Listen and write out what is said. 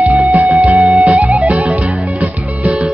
(no speech)